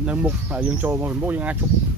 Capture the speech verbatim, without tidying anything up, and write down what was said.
នៅមុខយើងចូលមកពីមុខយើងអាចឈប់។